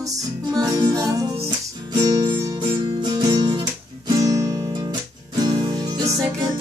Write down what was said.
Mandados. Yo sé que.